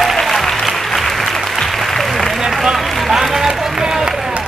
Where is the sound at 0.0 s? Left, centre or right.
Centre.